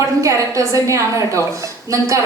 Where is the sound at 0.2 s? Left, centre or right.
Right.